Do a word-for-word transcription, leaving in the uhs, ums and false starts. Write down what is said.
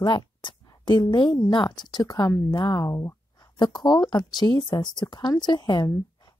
Delay not to come now. The call of Jesus to come to him.